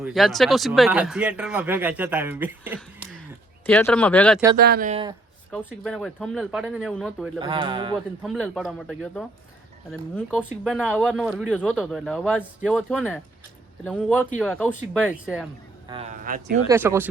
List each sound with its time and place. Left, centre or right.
0.0 s speech: centre
4.5 s speech: right
5.5 s speech: centre
7.3 s speech: centre
7.9 s speech: centre
15.9 s speech: right
16.6 s speech: centre